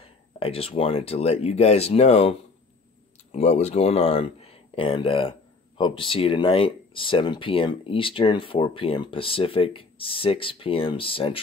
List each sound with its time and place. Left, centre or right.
0.0 s speech: left